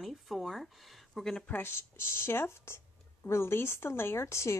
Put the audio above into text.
24. We're going to press Shift, release the layer 2.